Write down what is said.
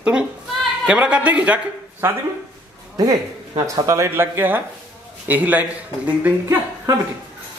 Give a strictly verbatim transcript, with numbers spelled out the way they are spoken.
तुम कैमरा कर देगी जाके शादी में? देखे हाँ, छाता लाइट लग गया है, यही लाइट लिख देंगे क्या? हाँ बेटी।